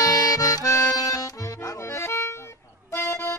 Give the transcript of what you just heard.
(no speech)